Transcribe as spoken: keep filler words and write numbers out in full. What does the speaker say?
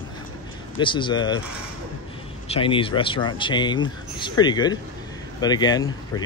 This is a Chinese restaurant chain. It's pretty good, but again, pretty.